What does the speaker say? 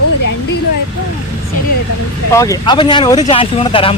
2 kilo ആയപ്പോ ശരിയായിട്ടാ. Okay, അപ്പൊ ഞാൻ ഒരു ചാൻസ് കൂടെ തരാൻ.